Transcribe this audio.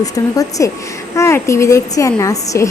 দুষ্টুমি করছে আর টিভি দেখছে আর নাচছে।